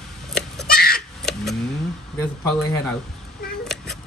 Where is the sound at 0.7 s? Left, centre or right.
Left.